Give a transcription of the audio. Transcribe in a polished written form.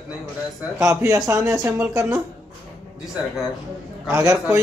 नहीं हो रहा है सर। काफ़ी आसान है असेंबल करना। जी सर, अगर कोई।